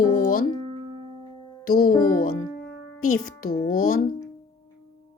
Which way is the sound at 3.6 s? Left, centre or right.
Left.